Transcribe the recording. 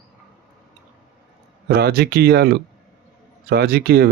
రాజకీయాలు, రాజకీయ.